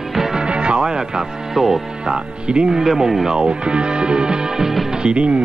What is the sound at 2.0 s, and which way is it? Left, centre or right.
Speech, right.